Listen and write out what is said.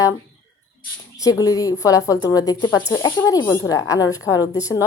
সেগুলিরই ফলাফল তোমরা দেখতে পাচ্ছ। একেবারেই বন্ধুরা আনারস খাওয়ার উদ্দেশ্যে নয়।